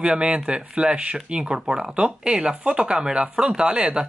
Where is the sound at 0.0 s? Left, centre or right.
Right.